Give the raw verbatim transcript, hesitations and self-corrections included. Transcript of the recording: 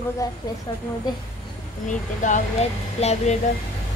बघा रिसॉर्टमध्ये आणि इथे डॉग आहेत, लॅब्रेडर.